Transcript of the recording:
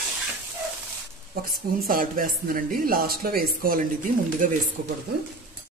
ఒక spoon salt వేస్తున్నానండి. లాస్ట్లో వేసుకోవాలండి, ఇది ముందుగా వేసుకోకూడదు.